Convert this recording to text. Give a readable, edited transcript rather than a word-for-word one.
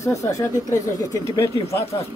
Așa de 30 de centimetri în fața.